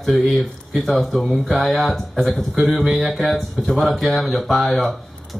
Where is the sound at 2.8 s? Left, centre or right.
Centre.